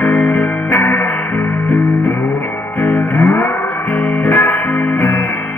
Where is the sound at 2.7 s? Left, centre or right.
Left.